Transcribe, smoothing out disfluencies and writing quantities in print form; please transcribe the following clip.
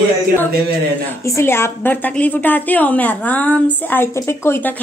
में रहना। इसलिए आप भर तकलीफ उठाते हो, मैं आराम से आयते पे कोई तक।